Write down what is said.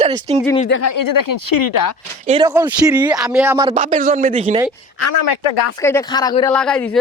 Interesting জিনিস দেখা, এই যে দেখেন সিঁড়িটা, এরকম সিঁড়ি আমি আমার বাপের জন্মে দেখি নাই। আনাম একটা গাছ কাইটা খাড়া করে লাগাই দিছে।